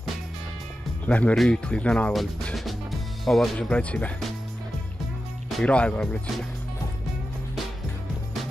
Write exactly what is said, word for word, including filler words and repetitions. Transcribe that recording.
Lähme Rüütli tänavalt Vabaduse platsile või Raekoja platsile.